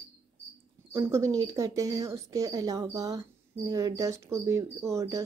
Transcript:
उनको भी नीट करते हैं। उसके अलावा डस्ट को भी और डस्ट।